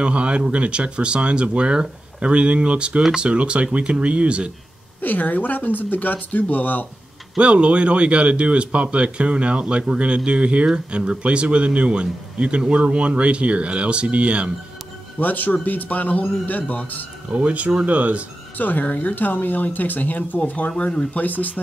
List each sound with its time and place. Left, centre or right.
0.0 s speech: right
5.0 s speech: left
7.3 s speech: right
15.1 s speech: left
17.3 s speech: right
18.6 s speech: left